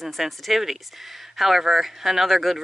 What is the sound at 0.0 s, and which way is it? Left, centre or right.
Speech, centre.